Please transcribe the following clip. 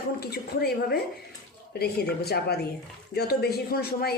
এখন কিছুক্ষণ এইভাবে রেখে দেবো চাপা দিয়ে। যত বেশিক্ষণ সময়।